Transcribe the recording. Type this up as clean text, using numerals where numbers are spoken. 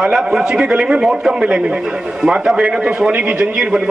माला तुलसी के गले में बहुत कम मिलेंगे। माता बहनें तो सोने की जंजीर बनवा।